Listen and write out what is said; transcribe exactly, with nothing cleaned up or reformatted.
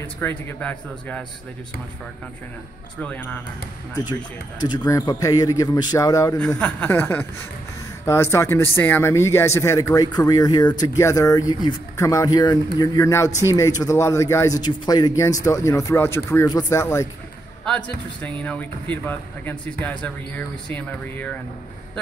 It's great to give back to those guys. They do so much for our country, and it's really an honor, and I Did your appreciate that. Did your grandpa pay you to give him a shout out? In the I was talking to Sam. I mean, you guys have had a great career here together. You, you've come out here, and you're, you're now teammates with a lot of the guys that you've played against, you know, throughout your careers. What's that like? Uh, it's interesting. You know, we compete about against these guys every year. We see them every year, and